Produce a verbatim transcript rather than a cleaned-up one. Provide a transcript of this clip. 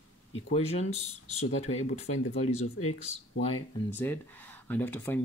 equations so that we're able to find the values of x, y, and z. And after finding